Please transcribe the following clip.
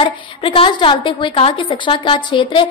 प्रकाश डालते हुए कहा कि शिक्षा का क्षेत्र।